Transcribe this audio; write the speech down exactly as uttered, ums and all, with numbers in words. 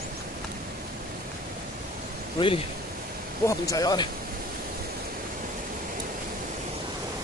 Really बहुत ऊंचा यार।